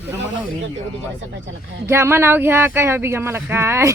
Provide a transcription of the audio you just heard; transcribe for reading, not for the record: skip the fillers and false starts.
घ्या मनाव घ्या, काय हवी घ्या, मला काय.